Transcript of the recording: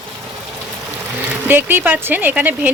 দেখতেই পাচ্ছেন এখানে।